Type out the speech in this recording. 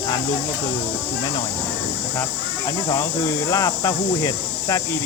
ทานลุงก็คือคุณแม่หน่อยนะครับ อันที่สองคือลาบเต้าหู้เห็ดแซ่บอีหลี